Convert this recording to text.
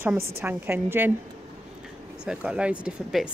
Thomas the Tank Engine. So I've got loads of different bits.